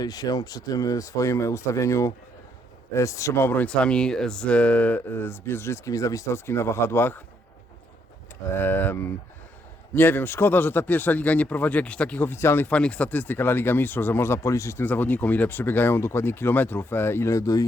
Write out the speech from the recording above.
Się przy tym swoim ustawieniu z trzema obrońcami, z Biedrzyckim i Zawistowskim na wahadłach. Nie wiem, szkoda, że ta pierwsza liga nie prowadzi jakichś takich oficjalnych, fajnych statystyk a la Liga Mistrzów, że można policzyć tym zawodnikom, ile przebiegają dokładnie kilometrów, ile